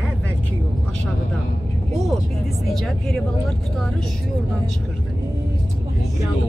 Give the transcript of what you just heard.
Əvvəlki yol aşağıda. O, bildiniz necə, perivallar qutarır, şu oradan çıxırdı. O biri yol.